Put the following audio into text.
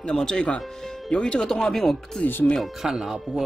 那么这一款，由于这个动画片我自己是没有看了啊，不过。